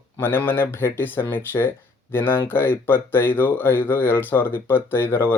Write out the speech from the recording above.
ಮನೆ ಮನೆ ಭೇಟಿ ಸಮೀಕ್ಷೆ ದಿನಾಂಕ 25/5/2025ರ.